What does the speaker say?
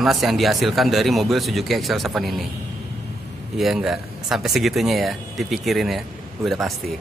Panas yang dihasilkan dari mobil Suzuki XL7 ini. Iya enggak? Sampai segitunya ya, dipikirin ya, udah pasti.